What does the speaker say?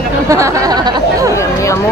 Mi amor.